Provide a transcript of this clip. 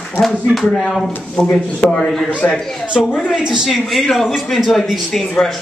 Have a seat for now. We'll get you started here in a sec. So we're going to see, you know, who's been to like these themed restaurants.